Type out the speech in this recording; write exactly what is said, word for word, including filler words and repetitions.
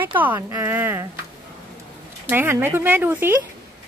ก่อน อ่า ไหนหันมาให้คุณแม่ดูซิ